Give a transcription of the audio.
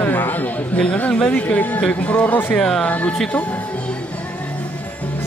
Del Real Madrid que le compró Rossi a Luchito.